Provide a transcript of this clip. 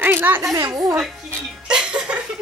I ain't like them in war. So cute.